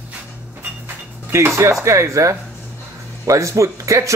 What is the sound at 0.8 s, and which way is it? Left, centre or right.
Speech, right.